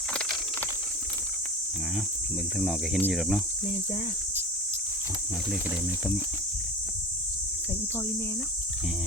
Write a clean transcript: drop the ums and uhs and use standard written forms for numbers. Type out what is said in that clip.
เบิ่งทางนอกก็เห็นอยู่ดอกเนาะ แม่นจ้า เอามาเลยก็ได้แม่ป้ามิ ใส่อีพ่ออีแม่เนาะ แม่